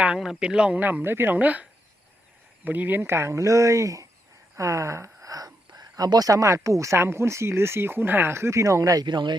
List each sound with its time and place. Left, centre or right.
0.2 s speech: centre
0.8 s speech: right
2.6 s speech: right
3.0 s speech: right
9.0 s speech: right